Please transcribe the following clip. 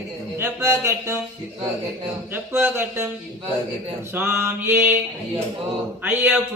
எப்ப கட்டும்? எப்ப கட்டும்? சுவாமியே ஐயப்போ. ஐயப்போ.